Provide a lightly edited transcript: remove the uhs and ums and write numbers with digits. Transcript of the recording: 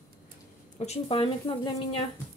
Очень памятно для меня.